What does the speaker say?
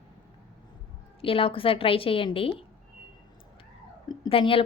ఇలా ఒకసారి ట్రై చేయండి. ధనియాల.